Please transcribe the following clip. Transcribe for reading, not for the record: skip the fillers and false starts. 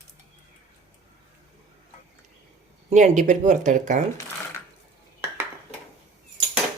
ഇനി അണ്ടിപ്പരിപ്പ് വറുത്തെടുക്കാം.